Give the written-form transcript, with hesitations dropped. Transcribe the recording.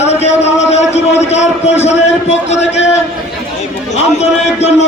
তাদেরকে বাংলাদেশ যুব অধিকার পরিষদের পক্ষ থেকে আন্তরিক ধন্যবাদ।